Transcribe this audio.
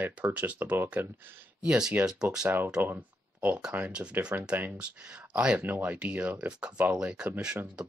I had purchased the book, and yes, he has books out on all kinds of different things. I have no idea if Cavale commissioned the